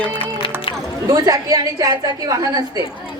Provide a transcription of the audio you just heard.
दुचाकी आणि चारचाकी वाहन असते.